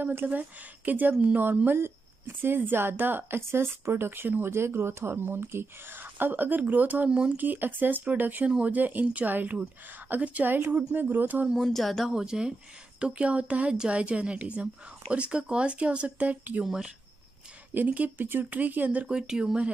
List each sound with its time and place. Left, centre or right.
0.0 s speech: right
7.1 s speech: centre
7.3 s speech: right
8.5 s speech: centre
8.7 s speech: right
11.5 s speech: centre
12.1 s speech: centre
16.6 s speech: centre
17.7 s speech: right
19.0 s speech: centre